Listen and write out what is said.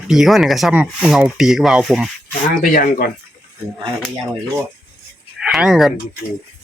ปีกมันก็ส่ำเหง้าปีกว่าวผม หางไปย่างก่อน หางไปย่างไว้โลด หางก็